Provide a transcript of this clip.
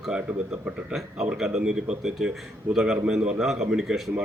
ആയിട്ട് ബന്ധപ്പെട്ടിട്ട് അവർക്ക് അല്ലെന്നിൽ പ്രത്യേകിച്ച് ഭൂതകർമ്മ എന്ന് പറഞ്ഞാൽ കമ്മ്യൂണിക്കേഷൻ.